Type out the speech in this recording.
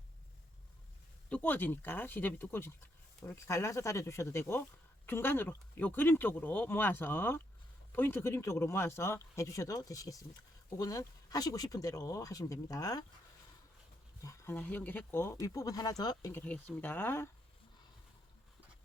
두꺼워지니까, 시접이 두꺼워지니까 이렇게 갈라서 다려주셔도 되고, 중간으로 요 그림 쪽으로 모아서, 포인트 그림 쪽으로 모아서 해주셔도 되시겠습니다. 그거는 하시고 싶은 대로 하시면 됩니다. 자, 하나 연결했고 윗부분 하나 더 연결하겠습니다.